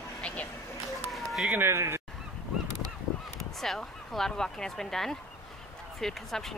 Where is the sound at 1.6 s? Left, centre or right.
Right.